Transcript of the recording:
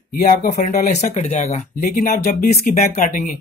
ये आपका फ्रंट वाला हिस्सा कट जाएगा। लेकिन आप जब भी इसकी बैक काटेंगे।